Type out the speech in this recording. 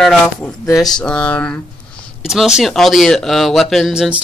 Start off with this. It's mostly all the weapons and stuff.